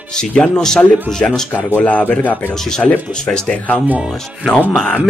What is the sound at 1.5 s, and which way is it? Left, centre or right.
Speech, left.